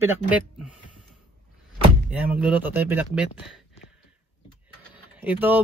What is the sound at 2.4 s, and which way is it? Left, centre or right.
Speech, centre.